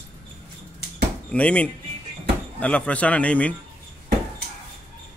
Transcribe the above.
நெய் மீன், நல்லா ஃப்ரெஷ்ஷான நெய் மீன்.